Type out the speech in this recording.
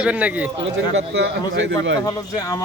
দিবেন নাকি? ক্লোজিং বার্তা হলো যে।